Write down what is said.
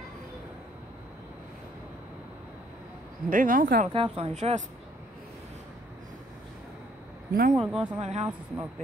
They gonna call the cops on you, trust me. You might want to go in somebody's house and smoke.